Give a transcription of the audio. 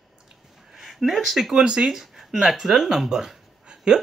Next sequence is natural number. Here.